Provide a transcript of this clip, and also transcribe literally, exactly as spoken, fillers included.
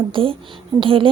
মধ্যে ঢেলে।